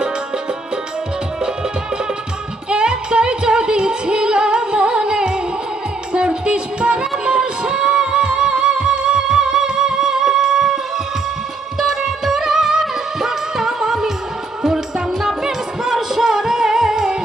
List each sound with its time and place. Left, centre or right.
2.7 s music: right
11.8 s music: centre
15.2 s music: centre